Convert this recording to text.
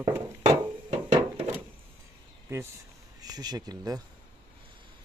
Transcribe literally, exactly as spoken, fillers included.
Biz şu şekilde.